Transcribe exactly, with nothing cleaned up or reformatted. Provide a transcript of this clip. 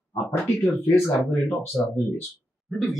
ఆ particular phrase అర్థం ఏంటో ఒకసారి అర్థం చేసుకో. అంటే.